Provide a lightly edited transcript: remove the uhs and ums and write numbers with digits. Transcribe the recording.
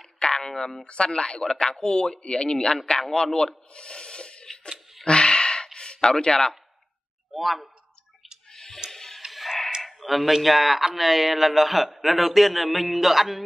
Càng săn lại gọi là càng khô ấy, thì anh em mình ăn càng ngon luôn. Nào đón chè nào. Ngon. Mình ăn lần đầu tiên mình được ăn.